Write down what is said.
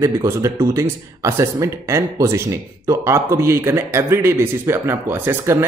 Because of the two things, assessment and positioning. तो आपको भी यही करना है, एवरीडे बेसिस पे अपने आप को असेस करना है।